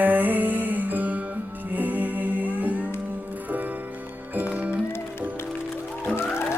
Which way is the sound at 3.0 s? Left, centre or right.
Right.